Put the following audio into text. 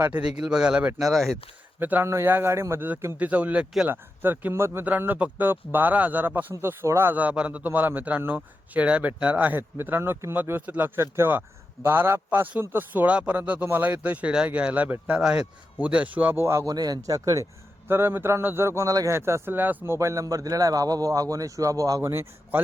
पाठी देखील बघायला भेटणार आहेत. मित्रांनो, या गाडीमध्ये जर किमतीचा उल्लेख केला तर किंमत मित्रांनो फक्त 12,000पासून तर 16,000पर्यंत तुम्हाला मित्रांनो शेळ्या भेटणार आहेत. मित्रांनो, किंमत व्यवस्थित लक्षात ठेवा, 12पासून तर 16पर्यंत तुम्हाला इथं शेळ्या घ्यायला भेटणार आहेत उद्या शिवाभाऊ आगोने यांच्याकडे. तर मित्रांनो, जर कोणाला घ्यायचं असल्यास मोबाईल नंबर दिलेला आहे, बाबाभाऊ आगोने, शिवाभाऊ आगोने. कॉल.